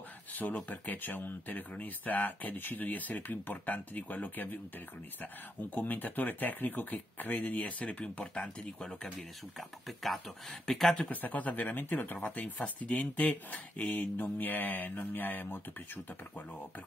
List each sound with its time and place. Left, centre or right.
0.3 s a sound: left
0.7 s speech: left
7.6 s speech: left
9.6 s speech: centre
11.1 s speech: left
12.6 s speech: left